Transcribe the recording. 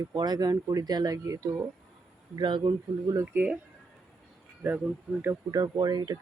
পরাগায়ন করে দেওয়া লাগে। তো ড্রাগন ফুলগুলোকে, ড্রাগন ফুলটা ফোটার পরে এটা।